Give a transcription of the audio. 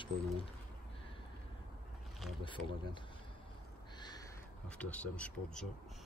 Spoon them in. They'll be full again after them spuds up.